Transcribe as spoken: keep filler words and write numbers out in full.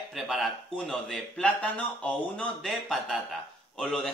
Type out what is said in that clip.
Preparad uno de plátano o uno de patata. Os lo